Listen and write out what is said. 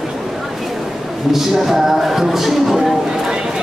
西方徳勝峰。